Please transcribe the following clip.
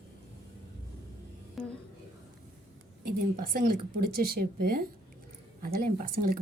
இது என் பசங்களுக்கு பிடிச்ச ஷேப்பு. அதெல்லாம் என் பசங்களுக்கு.